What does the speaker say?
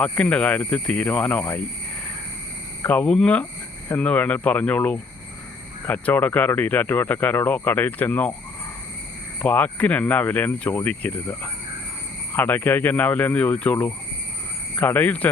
പാക്കിന്റെ കാര്യത്തിൽ തീരുമാനമായി. കവുങ്ങ് എന്ന് വേണേൽ പറഞ്ഞോളൂ. കച്ചവടക്കാരോട്, ഈരാറ്റുപേട്ടക്കാരോടോ കടയിൽ ചെന്നോ പാക്കിന് എന്നാ വിലയെന്ന് ചോദിക്കരുത്. അടയ്ക്കായ്ക്ക് എന്നാ വിലയെന്ന് ചോദിച്ചോളൂ. കടയിൽ.